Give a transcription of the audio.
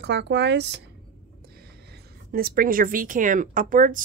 Clockwise. And this brings your VCAM upwards.